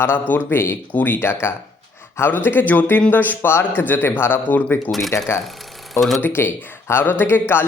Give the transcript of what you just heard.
ভাড়া পড়বে 20 টাকা। হাওড়া থেকে যতীন দাস পার্ক যেতে ভাড়া পড়বে 20 টাকা। অন্যদিকে হাওড়া থেকে কালী।